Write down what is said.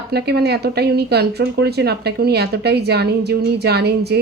আপনাকে মানে এতটাই উনি কন্ট্রোল করেছেন, আপনাকে উনি এতটাই জানেন যে উনি জানেন যে।